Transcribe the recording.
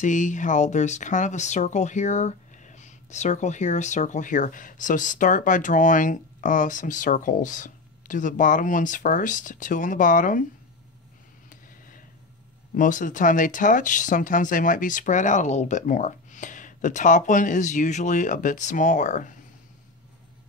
See how there's kind of a circle here, circle here, circle here. So start by drawing some circles. Do the bottom ones first, two on the bottom. Most of the time they touch, sometimes they might be spread out a little bit more. The top one is usually a bit smaller.